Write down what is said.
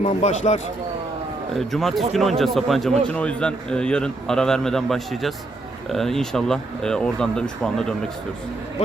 Başlar? Cumartesi günü oynayacağız Sapanca maçını. O yüzden yarın ara vermeden başlayacağız. İnşallah oradan da 3 puanla dönmek istiyoruz.